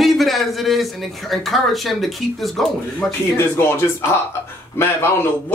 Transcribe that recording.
Leave it as it is and encourage him to keep this going as much as Keep this going. Just, Mav, I don't know what.